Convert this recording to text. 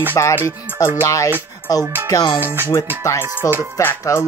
Body alive or gone. With thanks for the fact I